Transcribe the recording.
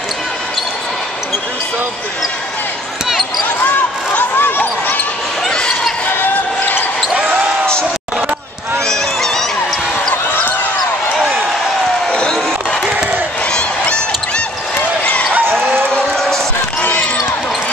We'll do something.